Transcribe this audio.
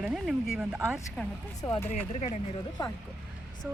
ನಿಮಗೆ ಈ ಒಂದು ಆರ್ಚ್ ಕಾಣುತ್ತೆ. ಸೊ ಅದರ ಎದುರುಗಡೆನೇ ಇರೋದು ಪಾರ್ಕು. ಸೊ.